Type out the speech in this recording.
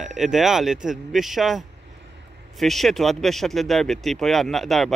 Ideali tbixxa fix-xitwa, tbixxa tliet darbiet, tipo darba.